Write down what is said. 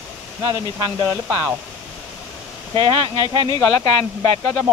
น่าจะมีทางเดินหรือเปล่า โอเคฮะ ไงแค่นี้ก่อนละกัน แบตก็จะหมด